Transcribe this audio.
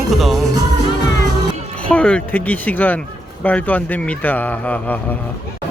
크다. 헐, 대기 시간 말도 안 됩니다.